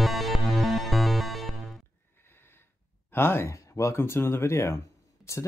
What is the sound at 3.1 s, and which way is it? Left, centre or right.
Speech, left.